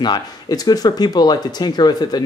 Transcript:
Not. It's good for people who like to tinker with it that